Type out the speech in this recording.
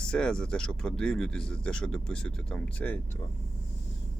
Все, за те, що продивлюєтесь, за те, що дописуєте там це і то.